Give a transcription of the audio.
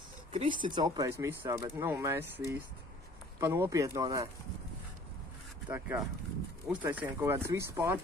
Krists ir copējis misā, bet, nu, mēs īsti pa nopietno nē. Tā kā uztaisījām kaut kādas visas.